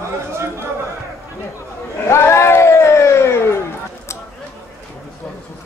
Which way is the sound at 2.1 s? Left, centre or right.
Left.